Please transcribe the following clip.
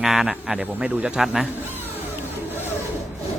งานอ่ะเดี๋ยวผมให้ดูชัดๆนะ